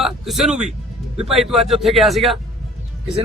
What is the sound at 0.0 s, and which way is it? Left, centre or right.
Speech, centre.